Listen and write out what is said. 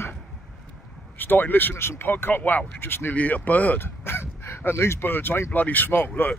Started listening to some podcast. Wow, just nearly hit a bird. And these birds ain't bloody small, look.